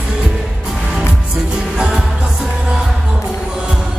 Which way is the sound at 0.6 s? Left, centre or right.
Centre.